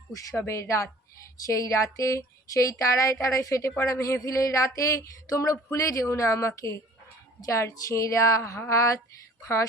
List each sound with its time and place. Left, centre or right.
0.1 s speech: left